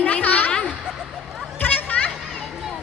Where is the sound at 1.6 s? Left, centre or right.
Left.